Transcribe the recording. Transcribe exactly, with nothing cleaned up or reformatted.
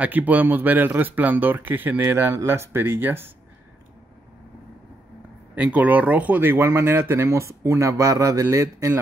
Aquí podemos ver el resplandor que generan las perillas en color rojo. De igual manera tenemos una barra de L E D en la